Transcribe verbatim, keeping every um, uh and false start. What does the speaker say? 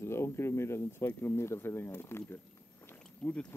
Das ist auch ein Kilometer, sind zwei Kilometer verlängert. Gute. Gute.